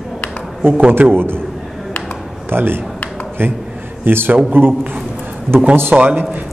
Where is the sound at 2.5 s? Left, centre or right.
Right.